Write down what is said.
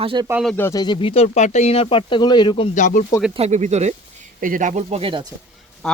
হাঁসের পালক দেওয়া আছে। এই যে ভিতর পার্টটা, ইনার পার্টটাগুলো এরকম ডাবল পকেট থাকবে ভিতরে, এই যে ডাবল পকেট আছে।